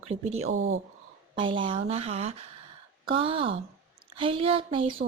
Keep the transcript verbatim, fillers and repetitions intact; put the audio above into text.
คลิปวิดีโอไปแล้วนะคะ ก็ ให้เลือกในส่วน